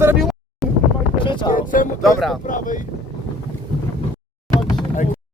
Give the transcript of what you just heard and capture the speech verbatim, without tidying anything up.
Zrobił. Dobra.